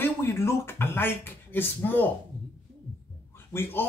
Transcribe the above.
We look alike is more. We all.